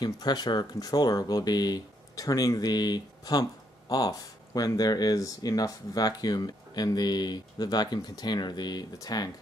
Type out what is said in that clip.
Pressure controller will be turning the pump off when there is enough vacuum in the vacuum container, the tank.